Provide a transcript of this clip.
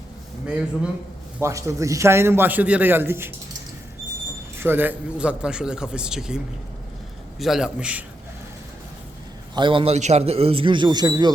Mevzunun başladığı, hikayenin başladığı yere geldik. Şöyle bir uzaktan şöyle kafesi çekeyim. Güzel yapmış. Hayvanlar içeride özgürce uçabiliyorlar.